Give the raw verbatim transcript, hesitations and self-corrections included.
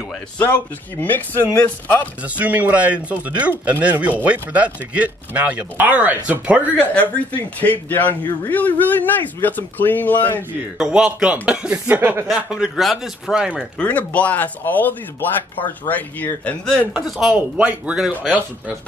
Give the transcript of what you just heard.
Anyway, so just keep mixing this up, assuming what I'm supposed to do, and then we'll wait for that to get malleable. All right, so Parker got everything taped down here. Really, really nice. We got some clean lines here. You're welcome. So now I'm gonna grab this primer. We're gonna blast all of these black parts right here, and then once it's all white, we're gonna, I also,